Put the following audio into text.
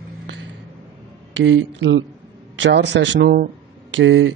कि 4 सेशनों के।